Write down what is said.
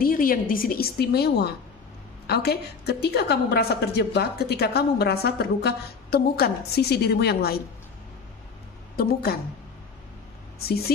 Yang di sini istimewa. Oke, ketika kamu merasa terjebak, ketika kamu merasa terluka, temukan sisi dirimu yang lain. Temukan sisi.